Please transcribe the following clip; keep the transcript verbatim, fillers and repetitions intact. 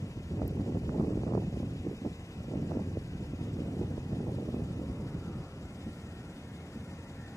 (no speech)